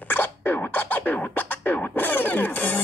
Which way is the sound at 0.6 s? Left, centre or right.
Left.